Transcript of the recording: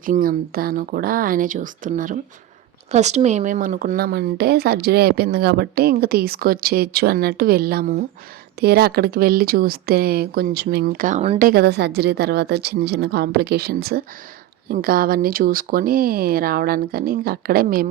అంతాను కూడా ఆయనే చూస్తున్నారు. ఫస్ట్ మేమేమనుకున్నామంటే సర్జరీ అయిపోయింది కాబట్టి ఇంకా తీసుకొచ్చేయచ్చు అన్నట్టు వెళ్ళాము. తీరా అక్కడికి వెళ్ళి చూస్తే కొంచెం ఇంకా ఉంటాయి కదా సర్జరీ తర్వాత చిన్న చిన్న కాంప్లికేషన్స్, ఇంకా అవన్నీ చూసుకొని రావడానికని ఇంకా అక్కడే మేము.